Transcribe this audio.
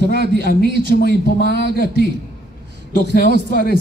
Radi, a mi ćemo im pomagati dok ne ostvare.